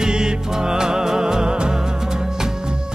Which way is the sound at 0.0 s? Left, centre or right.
Right.